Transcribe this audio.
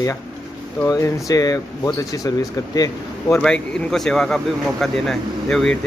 भैया, तो इनसे बहुत अच्छी सर्विस करते हैं। और भाई इनको सेवा का भी मौका देना है। देखो वीर।